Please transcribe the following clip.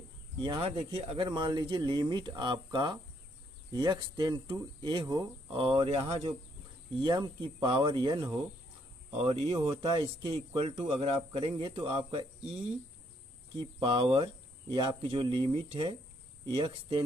यहाँ देखिए, अगर मान लीजिए लिमिट आपका x tend to ए हो और यहाँ जो m की पावर n हो और ये होता है इसके इक्वल टू, अगर आप करेंगे तो आपका e की पावर, ये आपकी जो लिमिट है x tend.